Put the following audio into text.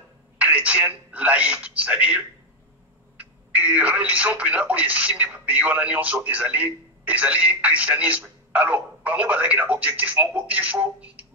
Chrétienne laïque, c'est-à-dire religion mpena oyo esimbi bapays wana nyonso ezali christianisme. Alors bango bazalaki na objectif moko, il faut.